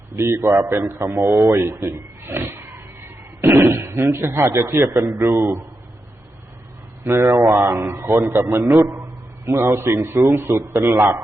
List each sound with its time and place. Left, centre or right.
0.2 s a man's voice: right
2.3 s a sound: right
3.4 s a man's voice: right
7.0 s a man's voice: right